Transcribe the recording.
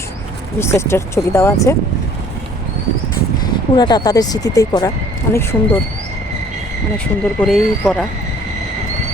বীরশ্রেষ্ঠের ছবি দেওয়া আছে। পুরাটা তাদের স্মৃতিতেই করা, অনেক সুন্দর, অনেক সুন্দর করেই করা।